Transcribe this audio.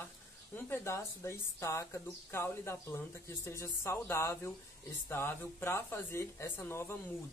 Um pedaço da estaca do caule da planta que esteja saudável, estável, para fazer essa nova muda.